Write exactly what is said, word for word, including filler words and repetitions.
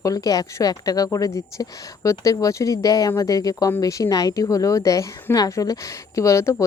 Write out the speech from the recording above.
সকলকে একশো এক টাকা করে দিচ্ছে। প্রত্যেক বছরই দেয় আমাদেরকে, কম বেশি নাইটি হলেও দেয়। আসলে কী বলতো?